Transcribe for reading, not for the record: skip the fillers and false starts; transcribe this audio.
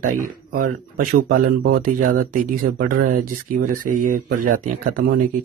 और पशुपालन बहुत ही ज़्यादा तेजी से बढ़ रहा है, जिसकी वजह से ये प्रजातियां खत्म होने की।